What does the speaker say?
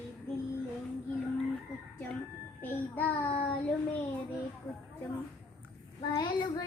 പെയ്തില്ലെങ്കിലും കുറ്റം, പെയ്താലുമേറെ കുറ്റം. വയലുകൾ.